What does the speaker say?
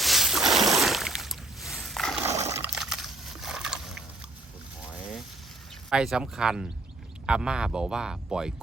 คุณหอย ไปสำคัญ อาม่าบอกว่าปล่อย